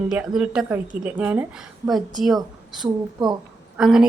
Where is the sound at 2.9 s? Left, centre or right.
Centre.